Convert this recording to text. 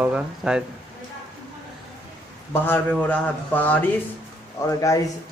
होगा शायद। बाहर में हो रहा है बारिश। और गाइस।